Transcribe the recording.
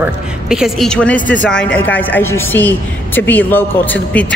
Because each one is designed, guys, as you see, to be local, to be